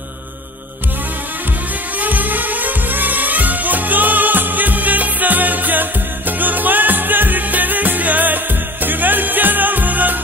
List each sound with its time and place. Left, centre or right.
2.0 s music: right